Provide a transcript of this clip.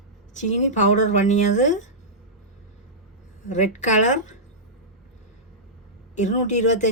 சீனி பவுடர் பண்ணியது red colour 225.